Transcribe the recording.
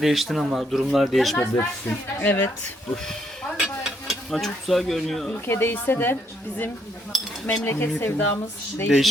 Değiştin ama durumlar değişmedi bugün. Evet. Ay, çok güzel görünüyor. Ülke değişse de bizim memleket sevdamız değişmiyor.